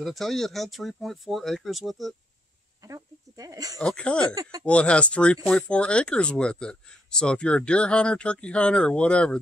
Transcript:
Did I tell you it had 3.4 acres with it? I don't think you did. Okay. Well, it has 3.4 acres with it. So if you're a deer hunter, turkey hunter, or whatever,